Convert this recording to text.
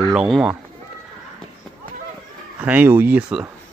龙啊，很有意思。